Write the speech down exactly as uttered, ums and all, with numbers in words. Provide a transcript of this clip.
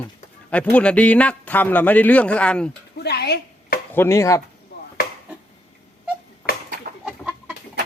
ไอ้พูดน่ะดีนักทำล่ะไม่ได้เรื่องสักอัน ผู้ใด คนนี้ครับ